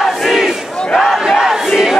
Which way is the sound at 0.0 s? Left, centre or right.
Centre.